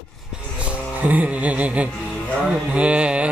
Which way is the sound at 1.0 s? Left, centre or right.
Right.